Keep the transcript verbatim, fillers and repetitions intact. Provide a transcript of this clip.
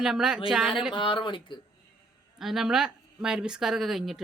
നമ്മളെ ചാനൽ ആറ് മണിക്ക്. നമ്മളെ മരുഭിസ്കാരൊക്കെ കഴിഞ്ഞിട്ട്.